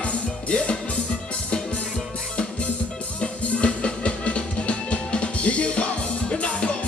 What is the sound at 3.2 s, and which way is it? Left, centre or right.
Music, left.